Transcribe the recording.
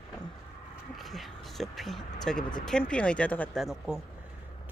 이렇게 쇼핑 저기 뭐지, 캠핑 의자도 갖다 놓고.